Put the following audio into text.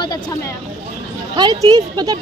बहुत अच्छा मैम। हर चीज़ मतलब।